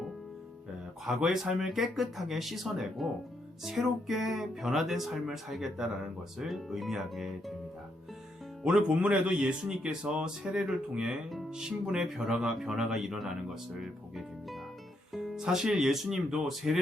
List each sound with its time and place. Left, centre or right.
1.0 s speech: centre
8.6 s speech: centre